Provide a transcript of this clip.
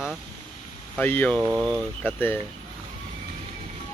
ಅಯ್ಯೋ ಕತೆ.